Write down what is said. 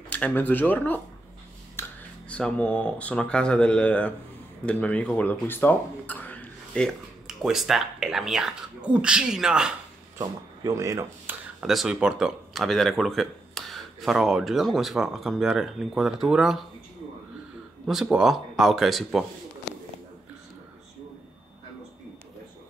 È mezzogiorno, sono a casa del mio amico, quello da cui sto, e questa è la mia cucina, insomma, più o meno. Adesso vi porto a vedere quello che farò oggi. Vediamo come si fa a cambiare l'inquadratura. Non si può? Ah, ok, si può.